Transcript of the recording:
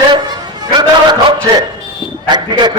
ক্রেতারা ঠকছে। একদিকে।